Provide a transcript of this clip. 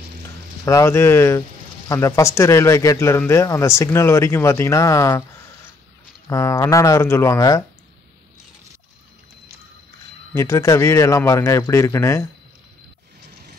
அதாவது அந்த first railway கேட்லேருந்து அந்த சிக்னல் வரைக்கும் பார்த்திங்கன்னா அண்ணா நகர்னு சொல்லுவாங்க. இங்கிட்டு இருக்க வீடு எல்லாம் பாருங்கள் எப்படி இருக்குன்னு.